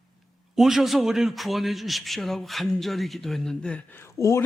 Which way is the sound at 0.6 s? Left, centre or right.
Centre.